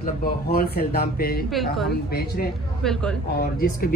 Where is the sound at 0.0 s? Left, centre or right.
Left.